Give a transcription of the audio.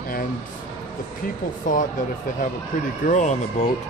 And the people thought that if they have a pretty girl on the boat,